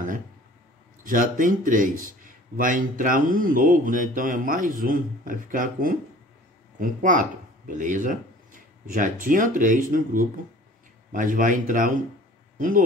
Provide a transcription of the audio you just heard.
Né? Já tem 3. Vai entrar um novo, né? Então é mais um. Vai ficar com 4, beleza? Já tinha 3 no grupo, mas vai entrar um novo.